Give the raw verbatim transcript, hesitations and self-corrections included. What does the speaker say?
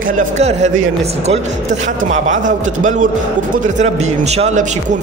الأفكار هذه الناس الكل تتحط مع بعضها وتتبلور، وبقدره ربي ان شاء الله باش يكون.